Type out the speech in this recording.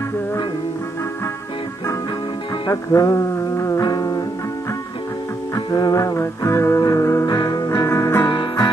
הכל, הכל.